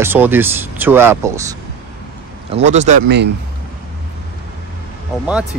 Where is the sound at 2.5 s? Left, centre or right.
Right.